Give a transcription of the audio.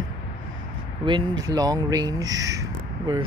Wind long range version.